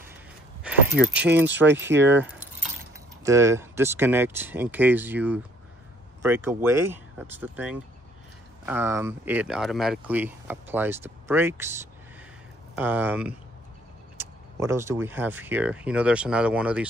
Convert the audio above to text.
Your chains right here, the disconnect in case you break away, that's the thing. It automatically applies the brakes. What else do we have here? You know, there's another one of these.